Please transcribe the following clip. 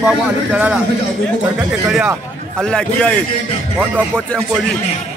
Babu alin tarara, targaɗe kariya, Allah kiyaye, waɗuwa ko ta 'yan bori.